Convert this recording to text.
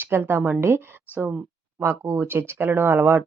వెళ్తామండి. సో మాకు చర్చికి వెళ్ళడం అలవాటు.